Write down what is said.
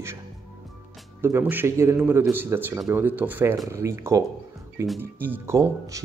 Dobbiamo scegliere il numero di ossidazione, abbiamo detto ferrico, quindi ICO,